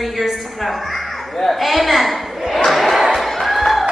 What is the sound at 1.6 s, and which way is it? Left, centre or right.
Speech, centre.